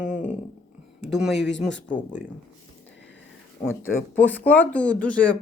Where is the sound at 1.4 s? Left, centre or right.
Left.